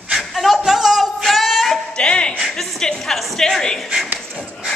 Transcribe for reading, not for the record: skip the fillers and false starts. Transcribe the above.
And Othello said, Dang, this is getting kind of scary.